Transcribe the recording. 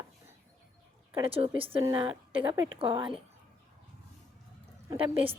ఇక్కడ చూపిస్తున్నట్టుగా పెట్టుకోవాలి. అంటే.